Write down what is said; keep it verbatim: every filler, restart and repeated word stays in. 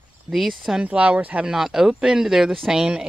These sunflowers have not opened. They're the same